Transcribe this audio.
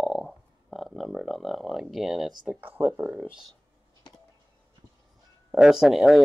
Not numbered on that one. Again, it's the Clippers. Ersan.